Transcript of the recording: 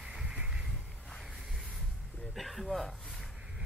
僕は。